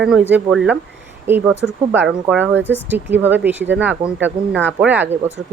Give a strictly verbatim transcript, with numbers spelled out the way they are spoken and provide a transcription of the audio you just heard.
কারণ ওই যে বললাম, এই বছর খুব বারণ করা হয়েছে স্ট্রিক্টলিভাবে বেশি যেন আগুন টাগুন না পড়ে। আগের বছর।